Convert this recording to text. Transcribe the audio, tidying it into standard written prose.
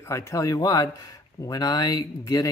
I tell you what, when I get